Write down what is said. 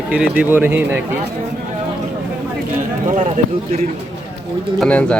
Free দিব নাকি? যায়।